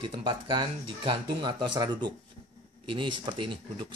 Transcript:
Ditempatkan, digantung atau secara duduk. Ini seperti ini, duduk.